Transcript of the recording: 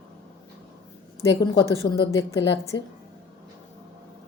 দেখুন কত সুন্দর দেখতে লাগছে।